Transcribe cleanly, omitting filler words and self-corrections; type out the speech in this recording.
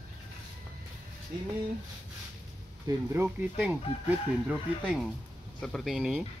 Ini dendro keriting, bibit dendro keriting seperti ini.